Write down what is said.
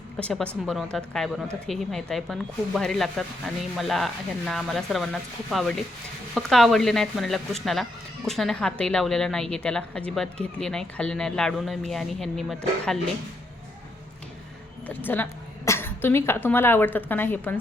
कशापासून बनवतात, काय बनवतात हेही माहीत आहे, पण खूप भारी लागतात आणि मला, ह्यांना, आम्हाला सर्वांनाच खूप आवडले. फक्त आवडले नाहीत म्हणायला कृष्णाला. कृष्णाने हातही लावलेला नाही आहे त्याला, अजिबात घेतले नाही, खाल्ले नाही. लाडून मी आणि ह्यांनी मात्र खाल्ले. तर चला, तुम्हाला आवडतात का नाही हे पण.